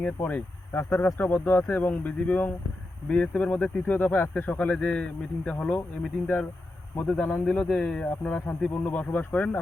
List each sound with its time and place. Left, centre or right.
0.2 s speech: left